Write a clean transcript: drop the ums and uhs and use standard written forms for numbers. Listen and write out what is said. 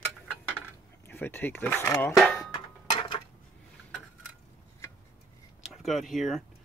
If I take this off, I've got here